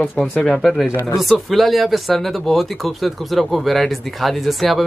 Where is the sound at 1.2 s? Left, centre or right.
Centre.